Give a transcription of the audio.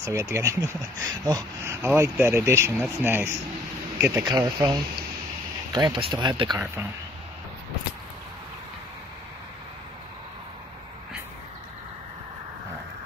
So we had to get a new one. Oh, I like that addition. That's nice. Get the car phone. Grandpa still had the car phone. Alright.